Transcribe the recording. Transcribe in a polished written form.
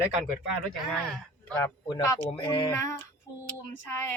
และการเปิดฝ้ารถยังไง ปรับอุณหภูมิแอร์ อุณหภูมิใช่